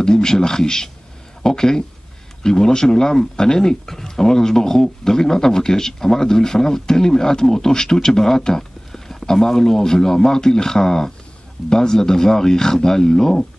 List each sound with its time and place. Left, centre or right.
0.0 s speech: left